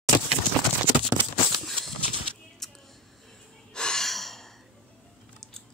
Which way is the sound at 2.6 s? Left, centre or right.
Centre.